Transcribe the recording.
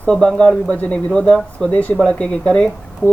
So Bangala ವಿಭಜನೆ ವಿರೋಧ, ಸ್ವದೇಶಿ ಬಳಕೆಗೆ ಕರೆ.